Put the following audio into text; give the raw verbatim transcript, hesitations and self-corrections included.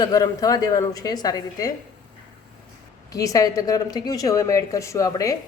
ગરમ થવા દેવાનું છે સારી રીતે. ઘી સારી રીતે ગરમ થઈ ગયું છે. હવે એમાં એડ કરશું આપણે.